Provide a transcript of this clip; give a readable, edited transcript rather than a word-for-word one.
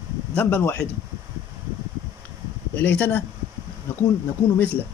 ذنبا واحدا. يا ليتنا نكون مثله.